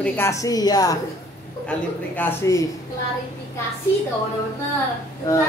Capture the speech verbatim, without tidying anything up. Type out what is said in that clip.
Klarifikasi ya. Klarifikasi. Klarifikasi tuh bener. Uh.